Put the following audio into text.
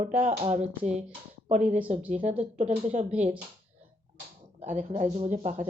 আর হচ্ছে পনিরের সবজি। এখানে তো টোটালটা সব ভেজ। আর এখন আরেকজন বলছে পাখা।